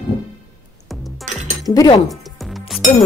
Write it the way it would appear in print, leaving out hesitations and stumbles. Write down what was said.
Берем с помощью